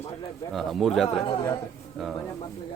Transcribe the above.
ಹಾಂ, ಮೂರು ಜಾತ್ರೆ. ಹಾಂ.